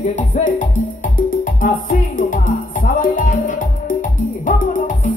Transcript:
Que dice, así nomás, a bailar y vámonos.